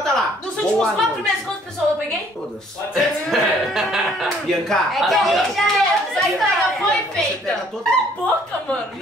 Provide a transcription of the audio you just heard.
Tá lá. Nos últimos 4 meses, quantas pessoas eu peguei? Todas. Bianca. É que aí já é outra história. Foi feita. Pega toda. Boca, mano.